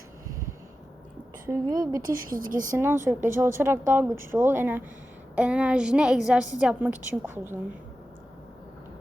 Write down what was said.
Tüyü bitiş çizgisinden sürükle. Çalışarak daha güçlü ol. Enerjini egzersiz yapmak için kullan.